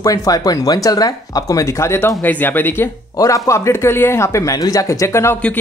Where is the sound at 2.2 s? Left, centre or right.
Left.